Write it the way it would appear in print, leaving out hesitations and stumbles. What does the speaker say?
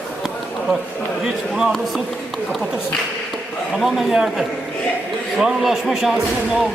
Bak, geç bunu alırsın, kapatırsın. Tamamen yerde. Şu an ulaşma şansınız ne oldu?